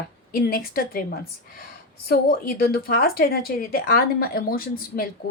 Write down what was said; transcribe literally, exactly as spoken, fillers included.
in next three months. So ಇದೊಂದು fast energy ಏನಿದೆ, ಆ ನಿಮ್ಮ ಎಮೋಷನ್ಸ್ ಮೇಲೆ.